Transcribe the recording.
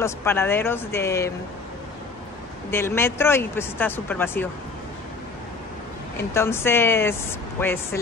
Los paraderos del metro y pues está súper vacío. Entonces, pues.